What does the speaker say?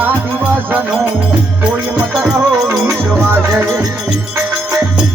દિવસનો કોઈ મત રહો વિશ્વાસ.